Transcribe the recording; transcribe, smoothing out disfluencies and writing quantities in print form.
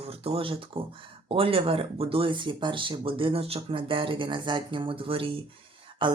Гуртожитку. Олівер будує свій перший будиночок на дереві на задньому дворі.